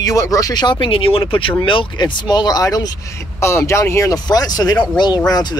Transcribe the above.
You went grocery shopping and you want to put your milk and smaller items down here in the front so they don't roll around to the